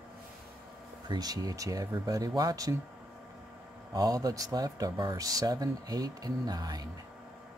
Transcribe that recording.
Appreciate you everybody watching. All that's left are bars 7, 8, and 9.